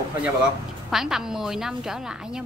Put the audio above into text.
Thôi nha bà con. Khoảng tầm 10 năm trở lại nha.